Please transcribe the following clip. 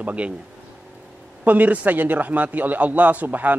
Sebagainya. Pemirsa yang dirahmati oleh Allah Subhanahu.